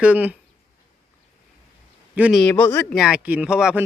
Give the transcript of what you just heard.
ครึ่ง อยู่นี่บ่อึดหญ้ากิน เพราะว่าเพิ่น